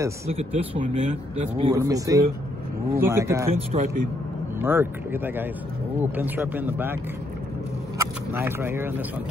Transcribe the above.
Look at this one, man. That's beautiful too. Ooh, look at the pinstriping. Merc. Look at that, guys. Ooh, pinstripe in the back. Nice right here in this one.